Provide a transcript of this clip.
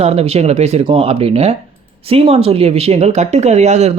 சார்ந்த விஷயங்களை பேசியிருக்கோம் அப்படின்னு சீமான் சொல்லிய விஷயங்கள் கட்டுக்கதையாக.